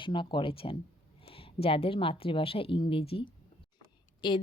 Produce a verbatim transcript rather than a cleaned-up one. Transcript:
করেছেন, যাদের মাতৃভাষা ইংরেজি।